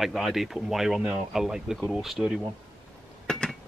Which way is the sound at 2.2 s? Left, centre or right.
Right.